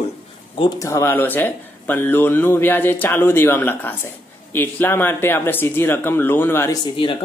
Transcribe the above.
ગુપ્ત હવાલો છે, પણ લોનનું વ્યાજ એ ચાલુ દેવામાં લખાશે, એટલા માટે આપણે સીધી રકમ, લોન વાળી સીધી રકમ.